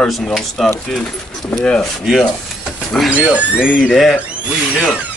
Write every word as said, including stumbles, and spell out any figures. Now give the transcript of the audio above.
Person gonna stop this. Yeah. Yeah. We here. Leave that. We here.